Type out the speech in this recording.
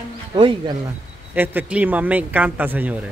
Óiganla. Este clima me encanta, señores.